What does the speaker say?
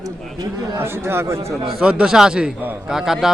80 টাকা করছে। 1480। কাকাটা।